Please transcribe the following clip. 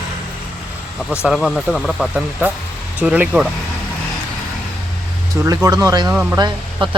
അപ്പോൾ സ്ഥലം വന്നിട്ട് നമ്മുടെ പത്തനംതിട്ട ചുരുളിക്കോട്. ചുരുളിക്കോട് എന്ന് പറയുന്നത് നമ്മുടെ